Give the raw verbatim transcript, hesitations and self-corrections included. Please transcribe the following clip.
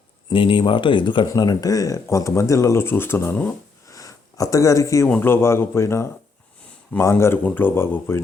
నేను ఈ మాట ఎందుకు అంటున్నానంటే, కొంతమంది ఇళ్లలో చూస్తున్నాను, అత్తగారికి ఒంట్లో బాగోపోయినా, మామగారికి ఒంట్లో బాగోపోయినా.